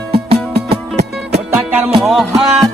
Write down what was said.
ও টাকার মহা।